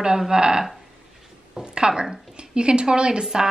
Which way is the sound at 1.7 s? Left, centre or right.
Right.